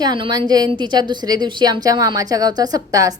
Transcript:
हनुमान जयंतीच्या दुसऱ्या दिवशी आमच्या मामाच्या गावचा सप्ताह असतो.